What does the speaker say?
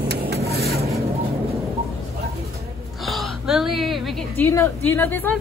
Lily, do you know these ones?